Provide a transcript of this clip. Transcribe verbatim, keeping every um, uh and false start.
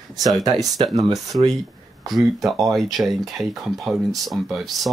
So that is step number three, group the I, J and K components on both sides.